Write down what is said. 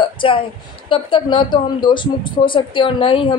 चाहे, तब तक न तो हम दोष मुक्त हो सकते और न ही हम।